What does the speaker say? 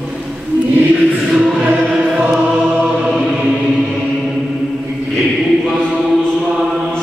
I z duchem Twoim. Niech Bóg was błogosławi.